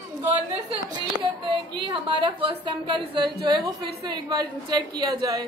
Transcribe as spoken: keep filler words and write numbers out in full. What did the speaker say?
Governor से appeal करते हैं कि हमारा फर्स्ट टर्म का रिजल्ट जो है वो फिर से एक बार चेक किया जाए।